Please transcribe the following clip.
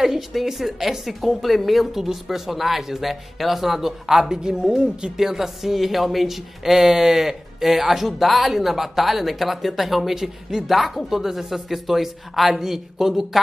A gente tem esse complemento dos personagens, né? Relacionado a Big Mom, que tenta assim realmente ajudar ali na batalha, né? Que ela tenta realmente lidar com todas essas questões ali quando o